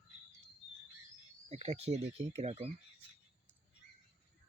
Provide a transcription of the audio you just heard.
একটা খেয়ে দেখি কিরকম।